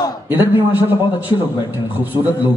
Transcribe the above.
इधर भी माशाअल्लाह बहुत अच्छे लोग बैठे हैं, खूबसूरत लोग।